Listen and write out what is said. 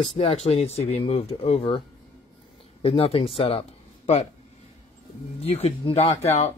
This actually needs to be moved over. Nothing's set up, but you could knock out.